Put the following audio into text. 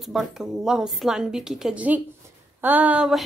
تبارك الله والصلاة على النبي كي كتجي. واحد.